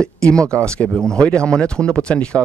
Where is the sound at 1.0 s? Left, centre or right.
Centre.